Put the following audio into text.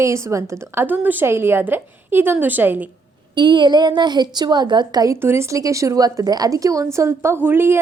ಬೇಯಿಸುವಂಥದ್ದು. ಅದೊಂದು ಶೈಲಿ ಆದರೆ ಇದೊಂದು ಶೈಲಿ. ಈ ಎಲೆಯನ್ನು ಹೆಚ್ಚುವಾಗ ಕೈ ತುರಿಸಲಿಕ್ಕೆ ಶುರುವಾಗ್ತದೆ. ಅದಕ್ಕೆ ಒಂದು ಸ್ವಲ್ಪ ಹುಳಿಯ.